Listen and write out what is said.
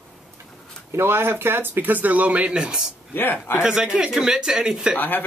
You know why I have cats? Because they're low maintenance. Yeah. Because I can't commit to anything. I have